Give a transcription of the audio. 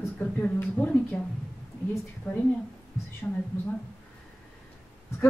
Скорпионе в сборнике есть стихотворение, посвященное этому знаку.